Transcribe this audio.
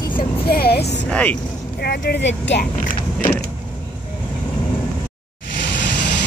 Piece of this. Hey. And under the deck. Yeah.